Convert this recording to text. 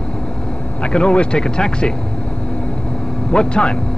I can always take a taxi. What time?